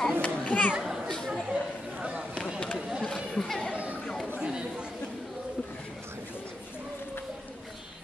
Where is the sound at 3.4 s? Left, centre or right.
Centre.